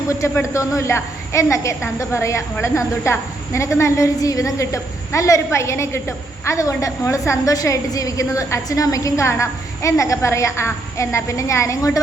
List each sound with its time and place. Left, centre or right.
0.1 s a woman's voice: left